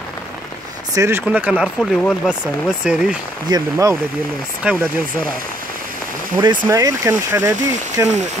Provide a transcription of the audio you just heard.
السيريج كنا كنعرفوا اللي هو ال bassin، هو السيريج ديال الماء ولا ديال السقي ولا ديال الزراعة. مولاي إسماعيل كان شحال هادي كان.